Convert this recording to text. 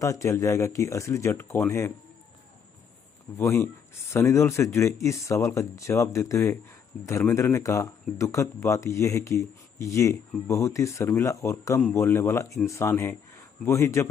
चल जाएगा कि असली जट कौन है। वहीं सनी देओल से जुड़े इस सवाल का जवाब देते हुए धर्मेंद्र ने कहा, दुखद बात यह है कि ये बहुत ही शर्मीला और कम बोलने वाला इंसान है। वहीं जब